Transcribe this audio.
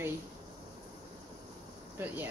But yeah.